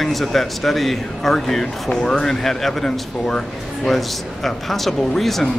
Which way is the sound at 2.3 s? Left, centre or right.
Centre.